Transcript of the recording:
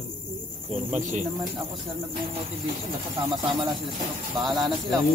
4 months eh. Hindi naman ako, sir, nagmo-motivation. Basta sama-sama lang sila, sir. Bahala na sila.